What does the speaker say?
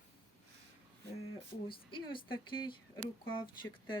Ось. І ось такий рукавчик теж.